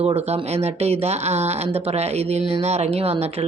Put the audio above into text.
കൊടുക്കാം. എന്നിട്ട് ഇത് എന്താ പറയുക, ഇതിൽ നിന്ന് ഇറങ്ങി വന്നിട്ടുള്ള.